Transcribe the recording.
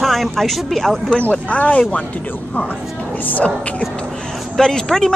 Time I should be out doing what I want to do, huh? He's so cute. But he's pretty much